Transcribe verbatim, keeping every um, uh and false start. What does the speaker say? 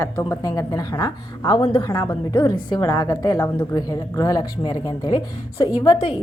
ಹತ್ತೊಂಬತ್ತನೇ ಕಂತಿನ ಹಣ, ಆ ಒಂದು ಹಣ ಬಂದುಬಿಟ್ಟು ರಿಸೀವ್ಡ್ ಆಗುತ್ತೆ ಎಲ್ಲ ಒಂದು ಗೃಹ ಗೃಹಲಕ್ಷ್ಮಿಯರಿಗೆ ಅಂತೇಳಿ. ಸೊ ಇವತ್ತು.